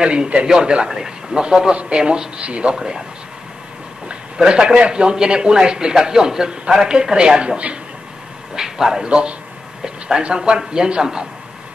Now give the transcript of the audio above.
El interior de la creación. Nosotros hemos sido creados. Pero esta creación tiene una explicación. ¿Para qué crea Dios? Pues para el dos. Esto está en San Juan y en San Pablo.